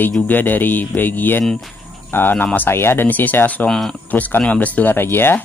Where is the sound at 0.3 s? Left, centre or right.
Left.